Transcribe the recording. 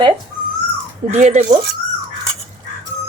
দিয়ে দেব।